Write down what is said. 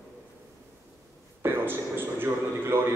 Però se questo giorno di gloria